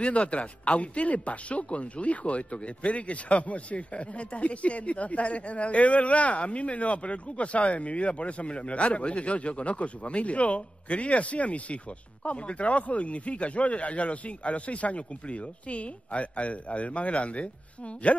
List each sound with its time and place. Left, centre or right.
0.0 s speech: left